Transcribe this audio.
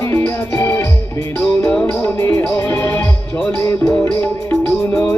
আছে বেদনা মনে হয়, জলে ভরে।